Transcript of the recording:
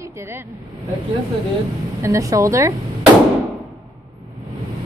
You didn't. Heck yes, I did. In the shoulder?